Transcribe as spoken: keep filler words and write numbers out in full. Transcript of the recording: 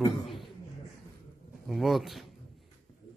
Вот.